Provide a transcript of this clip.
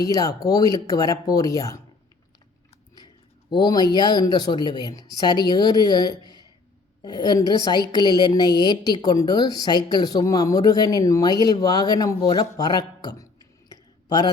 லீலா, கோவிலுக்கு வரப்போறியா? ஓம் ஐயா என்று சொல்லுவேன். சரி ஏறு என்று சைக்கிளில் என்னை ஏற்றி கொண்டு, சைக்கிள் சும்மா முருகனின் மயில் வாகனம் போல பறக்கும்.